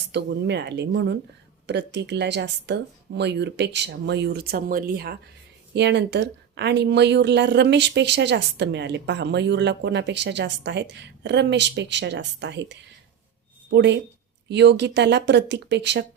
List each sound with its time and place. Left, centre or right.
0.1 s speech: right